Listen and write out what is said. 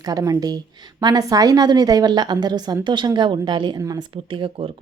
నమస్కారం అండి. మన సాయినాథుని దయ వల్ల అందరూ సంతోషంగా ఉండాలి అని మనస్ఫూర్తిగా కోరుకుంటున్నాను.